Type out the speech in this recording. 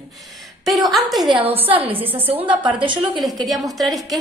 Pero antes de adosarles esa segunda parte, yo lo que les quería mostrar es qué es